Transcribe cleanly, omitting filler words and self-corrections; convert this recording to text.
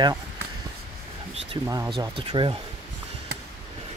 Out. It's 2 miles off the trail.